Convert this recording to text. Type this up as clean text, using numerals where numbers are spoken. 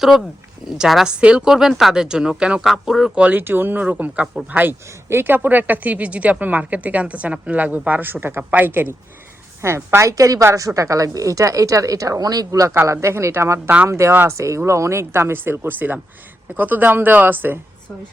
যারা সেল করবেন তাদের জন্য, কেন কাপড়ের কোয়ালিটি অন্যরকম কাপড় ভাই। এই কাপড়ের একটা থ্রি পিস যদি আপনি মার্কেট থেকে আনতে চান, আপনার লাগবে 1200 টাকা পাইকারি। হ্যাঁ, পাইকারি 1200 টাকা লাগবে। এটার অনেকগুলা কালার দেখেন, এটা আমার দাম দেওয়া আছে, এগুলো অনেক দামে সেল করছিলাম। কত দাম দেওয়া আছে?